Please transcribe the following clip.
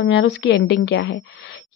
में आ रहा उसकी एंडिंग क्या है।